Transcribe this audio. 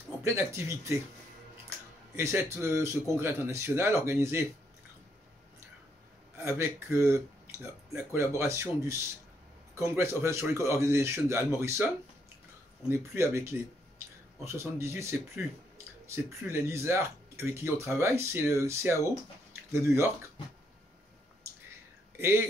En pleine activité. Et ce congrès international organisé avec la collaboration du Congress of Astrological Organization de Al Morrison, on n'est plus avec les... En 78, c'est plus les Lizards avec qui on travaille, c'est le CAO de New York. Et